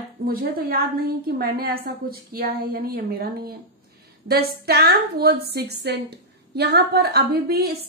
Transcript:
मुझे तो याद नहीं कि मैंने ऐसा कुछ किया है, यानी ये मेरा नहीं है। The stamp was 6 cent. यहाँ पर अभी भी।